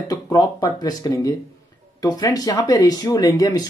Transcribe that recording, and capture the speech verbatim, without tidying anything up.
तो क्रॉप पर प्रेस करेंगे। तो फ्रेंड्स यहाँ पे रेशियो लेंगे हम।